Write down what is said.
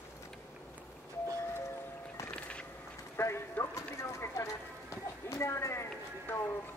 第6組の結果です。インナーレーン伊藤。